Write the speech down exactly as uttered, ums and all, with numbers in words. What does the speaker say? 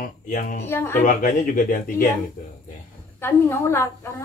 Yang, Yang keluarganya juga di antigen iya. gitu. Oke. Kami nolak karena.